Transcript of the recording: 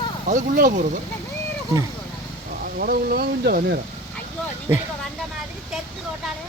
அதுக்குள்ளே போகிறது வட உள்ள கொஞ்சம் நேரம். ஐயோ, நீங்க இப்ப வந்த மாதிரி தெற்கு ரோட்டாலே.